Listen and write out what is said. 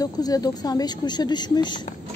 9 lira 95 kuruşa düşmüş.